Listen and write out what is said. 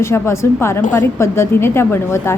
वर्षापासून पारंपरिक पद्धतीने त्या बनवत आहे.